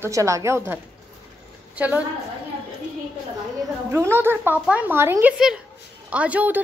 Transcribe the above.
तो चला गया उधर। चलो ब्रूनो उधर पापा है, मारेंगे फिर। आ जाओ उधर।